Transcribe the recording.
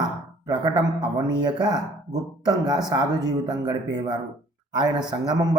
ప్రకటం అవనీయక గుప్తంగా సాధు జీవితం గడిపేవారు. ఆయన సంగమం.